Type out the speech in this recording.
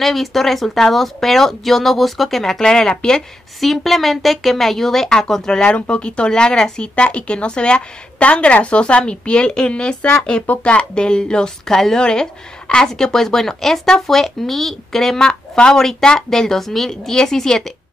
No he visto resultados, pero yo no busco que me aclare la piel, simplemente que me ayude a controlar un poquito la grasita y que no se vea tan grasosa mi piel en esa época de los calores. Así que pues bueno, esta fue mi crema favorita del 2017.